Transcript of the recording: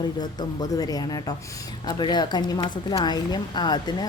29 വരെയാണ് കേട്ടോ. അപ്പോൾ കന്നിമാസത്തിൽ ആയില്യം ത്തിന്.